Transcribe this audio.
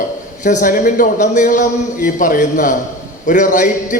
പക്ഷെ സലിമിന്റെ ഉടനീളം ഈ പറയുന്ന ഒരു റൈറ്റ്.